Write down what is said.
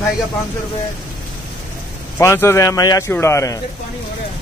भाई का 500 रुपये। 500 से हम अयाशी उड़ा रहे हैं।